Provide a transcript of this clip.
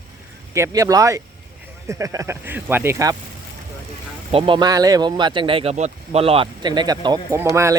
เก็บเรียบร้อย สวัสดีครับ ผมบ่มาเลย ผมว่าจังใดก็บ่รอด จังใดก็ตก ผมบ่มาเลย